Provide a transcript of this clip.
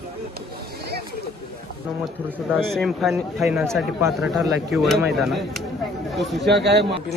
मथुर सुद्धा सेम फायनलसाठी पात्र ठरला केवळ मैदानात.